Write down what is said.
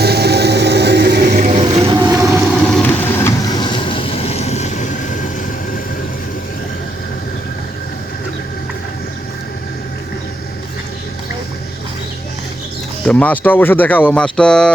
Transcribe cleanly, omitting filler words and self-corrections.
তো মাছটা অবশ্য দেখাবো, মাছটা।